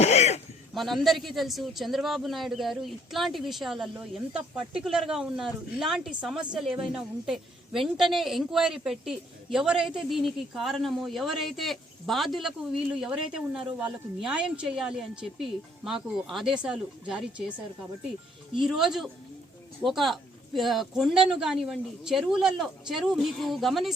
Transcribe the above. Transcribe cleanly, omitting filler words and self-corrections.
మనందరికీ తెలుసు చంద్రబాబు నాయుడు గారు ఇట్లాంటి విషయాలలో ఎంత పర్టికులర్గా ఉన్నారు. ఇలాంటి సమస్యలు ఏవైనా ఉంటే వెంటనే ఎంక్వైరీ పెట్టి ఎవరైతే దీనికి కారణమో, ఎవరైతే బాధ్యులకు వీళ్ళు ఎవరైతే ఉన్నారో వాళ్లకు న్యాయం చేయాలి అని చెప్పి మాకు ఆదేశాలు జారీ చేశారు. కాబట్టి ఈరోజు ఒక కొండను కానివ్వండి, చెరువులలో చెరువు మీకు గమనిస్తే.